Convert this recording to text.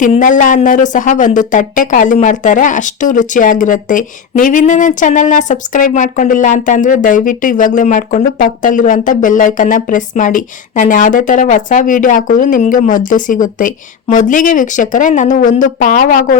ತಿನ್ನಲ್ಲ ಅನ್ನೋರು ಸಹ ಒಂದು ತಟ್ಟೆ ಖಾಲಿ ಮಾಡ್ತಾರೆ, ಅಷ್ಟು ರುಚಿಯಾಗಿರುತ್ತೆ. ನೀವಿನ್ನೂ ನನ್ನ ಚಾನಲ್ನ ಸಬ್ಸ್ಕ್ರೈಬ್ ಮಾಡ್ಕೊಂಡಿಲ್ಲ ಅಂತ ಅಂದರೆ ದಯವಿಟ್ಟು ಇವಾಗಲೇ ಮಾಡಿಕೊಂಡು ಪಕ್ಕದಲ್ಲಿರುವಂಥ ಬೆಲ್ ಐಕನ್ನ ಪ್ರೆಸ್ ಮಾಡಿ. ನಾನು ಯಾವುದೇ ಥರ ಹೊಸ ವಿಡಿಯೋ ಹಾಕಿದ್ರು ನಿಮಗೆ ಮೊದಲು ಸಿಗುತ್ತೆ. ಮೊದಲಿಗೆ ವೀಕ್ಷಕರೇ, ನಾನು ಒಂದು ಪಾವ್ ಆಗೋ.